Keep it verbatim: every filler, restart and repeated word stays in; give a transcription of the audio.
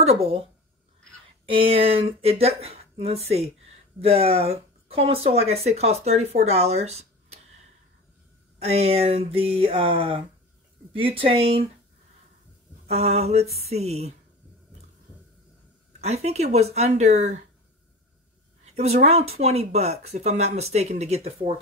Portable, and it does, let's see, the Coleman stove, like I said, costs thirty-four dollars, and the uh, butane, uh, let's see, I think it was under, it was around twenty bucks, if I'm not mistaken, to get the four.